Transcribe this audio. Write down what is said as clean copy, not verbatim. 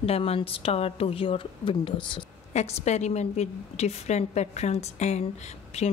Diamond star to your windows. Experiment with different patterns and print.